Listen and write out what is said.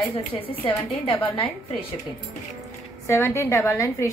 Price వచ్చేసి 1799 free shipping, 1799 free.